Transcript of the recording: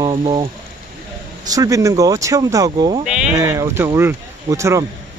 뭐 술 빚는 거 체험도 하고, 네. 예, 아무튼 오늘 모처럼.